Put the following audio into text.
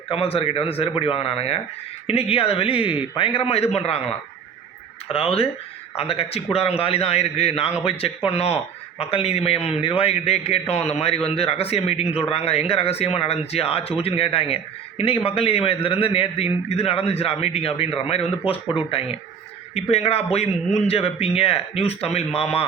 Kamal sir கிட்ட வந்து செருப்படி வாங்கினானுங்க. இன்றைக்கி அதை வெளி பயங்கரமாக இது பண்ணுறாங்களாம். அதாவது அந்த கட்சி கூடாரம் காலி தான் ஆயிருக்கு, நாங்கள் போய் செக் பண்ணோம், மக்கள் நீதி மய்யம் நிர்வாகிக்கிட்டே கேட்டோம், அந்த மாதிரி வந்து ரகசிய மீட்டிங் சொல்கிறாங்க, எங்கே ரகசியமாக நடந்துச்சு ஆச்சு ஊச்சுன்னு கேட்டாங்க. இன்றைக்கி மக்கள் நீதி மையத்திலேருந்து நேற்று இது நடந்துச்சுடா மீட்டிங் அப்படின்ற மாதிரி வந்து போஸ்ட் போட்டு விட்டாங்க. இப்போ எங்கடா போய் மூஞ்ச வைப்பீங்க நியூஸ் தமிழ் மாமா?